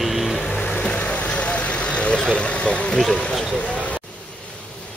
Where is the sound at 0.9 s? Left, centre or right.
Left.